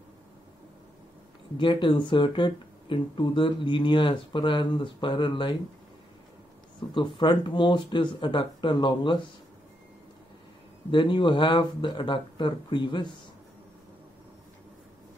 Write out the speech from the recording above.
Get inserted into the linea aspera and the spiral line. So the frontmost is adductor longus. Then you have the adductor brevis.